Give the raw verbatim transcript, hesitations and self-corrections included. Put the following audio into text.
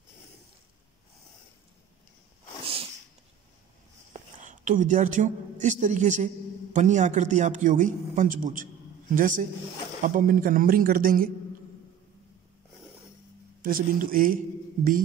तो विद्यार्थियों इस तरीके से बनी आकृति आपकी हो गई पंचभुज। जैसे अब हम इनका नंबरिंग कर देंगे, जैसे बिंदु ए बी।